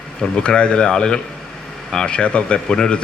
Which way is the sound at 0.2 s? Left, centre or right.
Left.